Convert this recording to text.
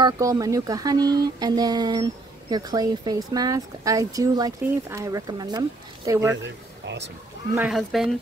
Charcoal Manuka honey, and then your clay face mask. I do like these. I recommend them. They work. Yeah, they're awesome. My husband.